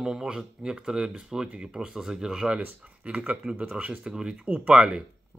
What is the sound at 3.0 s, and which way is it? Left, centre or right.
Speech, right.